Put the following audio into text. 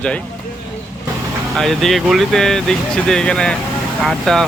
যাই। আর এদিকে গলিতে দেখছি যে এখানে আটা।